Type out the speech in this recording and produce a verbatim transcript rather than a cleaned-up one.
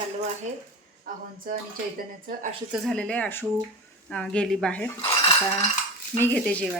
चालू आहे अहोंचं आणि चैतन्याचं. आशूचं झालेलं आहे. आशू अं, गेली बाहेर. आता मी घेते जेवायला.